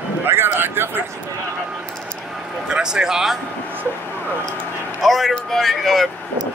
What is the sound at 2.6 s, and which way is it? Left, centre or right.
Speech, centre.